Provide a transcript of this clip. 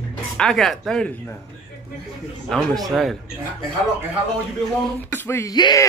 I got 30s now. I'm excited. And how long you been wanting them? For years.